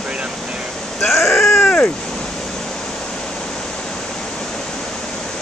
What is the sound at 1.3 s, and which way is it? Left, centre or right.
Speech, left.